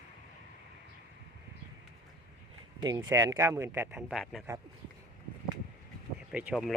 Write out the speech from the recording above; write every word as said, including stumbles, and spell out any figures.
หนึ่งแสนเก้าหมื่นแปดพันบาทนะครับ เดี๋ยวไปชม